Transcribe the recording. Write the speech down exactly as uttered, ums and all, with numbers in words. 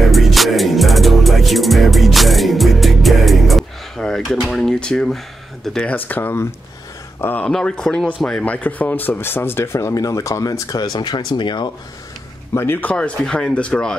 Mary Jane, I don't like you, Mary Jane, with the gang. All right, good morning, YouTube. The day has come. Uh, I'm not recording with my microphone, so if it sounds different, let me know in the comments because I'm trying something out. My new car is behind this garage.